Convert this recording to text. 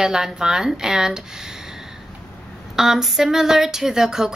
Lanvin, and similar to the